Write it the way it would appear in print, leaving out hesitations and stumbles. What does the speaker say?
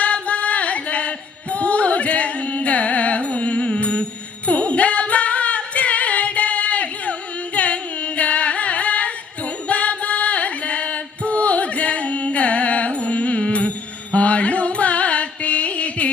Malar ഭുജംഗവും തുങ്കമാം ജടയും Ganga തുമ്പമലർ ഭുജംഗവും ആളുമാർത്തി.